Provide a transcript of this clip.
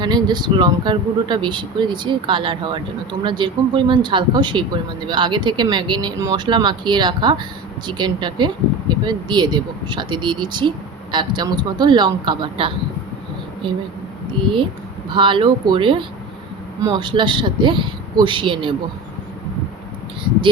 এখানে জাস্ট লঙ্কার গুঁড়োটা বেশি করে দিচ্ছি কালার হওয়ার জন্য। তোমরা যেরকম পরিমাণ ঝাল খাও সেই পরিমাণ দেবে। আগে থেকে ম্যাগি মশলা মাখিয়ে রাখা চিকেনটাকে এবার দিয়ে দেবো। সাথে দিয়ে দিচ্ছি 1 চামচ মতো লঙ্কা বাটা। এবার দিয়ে ভালো করে মশলার সাথে কষিয়ে নেব।